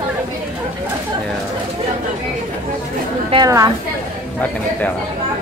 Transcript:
Yeah. Nutella. Pakai Nutella.